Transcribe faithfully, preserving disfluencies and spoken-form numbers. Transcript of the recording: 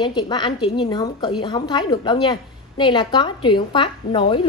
Anh chị mà anh chị nhìn không kỹ không thấy được đâu nha. Này là có chuyển phát nổi.